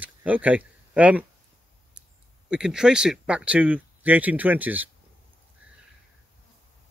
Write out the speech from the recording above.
Okay, we can trace it back to the 1820s.